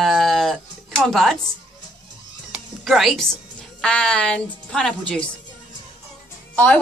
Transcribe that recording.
Come on, buds. Grapes and pineapple juice. I